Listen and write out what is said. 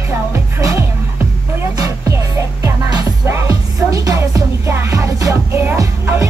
Curly cream 보여줄게 새까만 swag. 손이 가요 손이 가 하루 종일. 어디.